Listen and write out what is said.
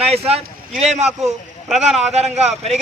Sir. ఇవే మాకు ప్రధాన ఆధారంగా.